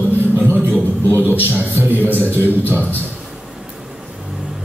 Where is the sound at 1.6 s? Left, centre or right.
Right.